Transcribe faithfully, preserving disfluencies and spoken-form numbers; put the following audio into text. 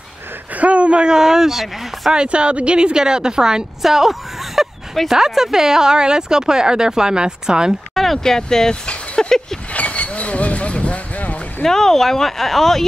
Oh my gosh. All right, so the guineas got out the front. So that's a fail. All right, let's go put our, their fly masks on. I don't get this. No, I want all you.